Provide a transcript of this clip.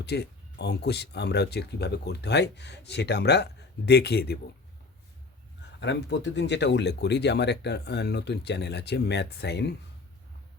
হচ্ছে অঙ্ক আমরা হচ্ছে কীভাবে করতে হয় সেটা আমরা দেখিয়ে দেব। আর আমি প্রতিদিন যেটা উল্লেখ করি যে আমার একটা নতুন চ্যানেল আছে ম্যাথ সাইন।